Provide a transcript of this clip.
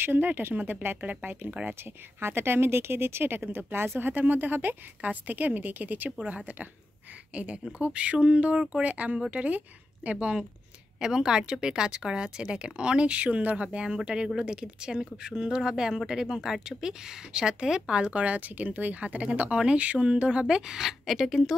সুন্দর, এটার মধ্যে black colour piping করা আছে। হাতাটা আমি দেখিয়ে দিচ্ছি, এটা কিন্তু প্লাজো হাতার মধ্যে হবে। কাছ থেকে আমি দেখিয়ে দিচ্ছি পুরো হাতাটা। এই দেখেন খুব সুন্দর করে এমব্রয়ডারি এবং কারচুপির কাজ করা আছে। দেখেন অনেক সুন্দর হবে। এমব্রয়ডারিগুলো দেখিয়ে দিচ্ছি আমি, খুব সুন্দর হবে এমব্রয়ডারি এবং কারচুপি, সাথে পাল করা আছে। কিন্তু এই হাতাটা কিন্তু অনেক সুন্দর হবে। এটা কিন্তু।